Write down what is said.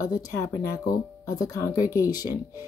of the tabernacle of the congregation.